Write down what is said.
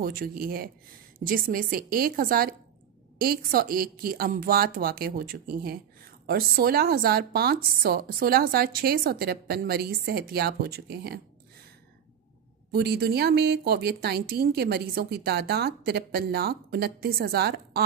हो चुकी है, जिसमें से 1,101 की अमवात वाक़ हो चुकी हैं और 16,653 मरीज़ सेहतियाब हो चुके हैं। पूरी दुनिया में कोविड-19 के मरीज़ों की तादाद 53,29,000।